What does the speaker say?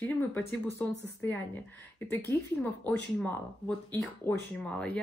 Фильмы по типу «Солнцестояния». И таких фильмов очень мало. Вот их очень мало. Я